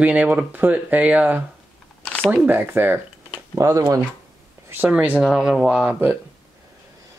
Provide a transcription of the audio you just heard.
Being able to put a sling back there. My other one, for some reason, I don't know why, but